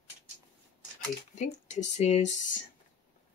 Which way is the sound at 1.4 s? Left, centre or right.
Left.